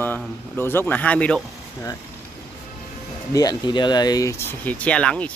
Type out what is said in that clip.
Độ dốc là 20 độ. Đấy. Điện thì được che nắng thì.